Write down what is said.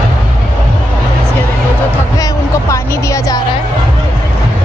ये देखो, जो थक गए हैं उनको पानी दिया जा रहा है।